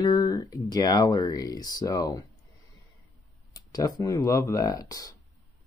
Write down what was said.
Gallery. So definitely love that.